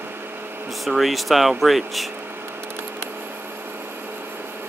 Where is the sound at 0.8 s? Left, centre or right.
Centre.